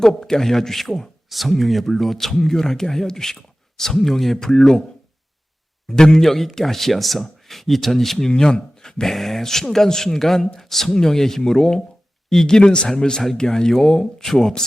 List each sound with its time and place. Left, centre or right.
0.0 s a man's voice: centre
5.9 s a man's voice: centre